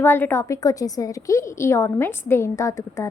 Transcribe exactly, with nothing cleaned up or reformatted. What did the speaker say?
ఇవాళ టాపిక్ వచ్చేసరికి ఈ ఆర్నమెంట్స్ దేంతో అతుకుతారు.